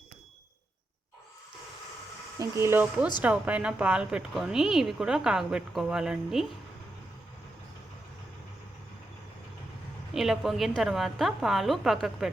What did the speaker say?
ఇంక ఈలోపు స్టవ్ పైన పాలు పెట్టుకొని ఇవి కూడా కాగబెట్టుకోవాలండి. ఇలా పొంగిన తర్వాత పాలు పక్కకు.